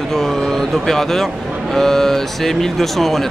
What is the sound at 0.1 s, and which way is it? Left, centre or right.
Speech, centre.